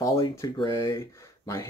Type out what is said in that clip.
Falling to gray. My